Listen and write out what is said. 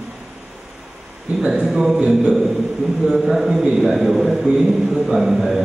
Kính bạch chư tôn thiền đức, kính thưa các quý vị đại biểu khách quý, thưa toàn thể.